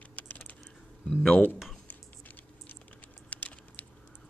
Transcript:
Nope.